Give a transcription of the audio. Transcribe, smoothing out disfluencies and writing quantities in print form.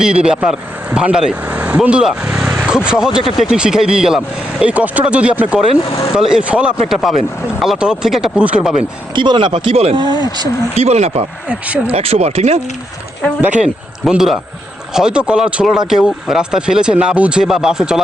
দিয়ে দেবে আপনার ভান্ডারে। বন্ধুরা, খুব সহজ একটা টেকনিক শিখাই দিয়ে গেলাম। এই কষ্টটা যদি আপনি করেন তাহলে এর ফল আপনি একটা পাবেন, আল্লাহর তরফ থেকে একটা পুরস্কার পাবেন। কি বলেন আপা? কি বলেন? কি বলেন আপা? 100 বার, ঠিক না? দেখেন বন্ধুরা, হয়তো কলার ছোলাটা কেউ রাস্তায় ফেলেছে না বুঝে বা বাসে চলা।